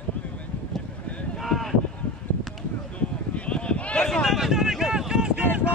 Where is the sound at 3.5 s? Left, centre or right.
Centre.